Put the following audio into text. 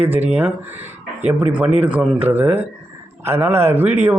தெரியும் எப்படி பண்ணியிருக்கோன்றது. அதனால் வீடியோ.